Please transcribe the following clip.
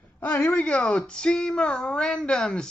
All right, here we go. Team Random.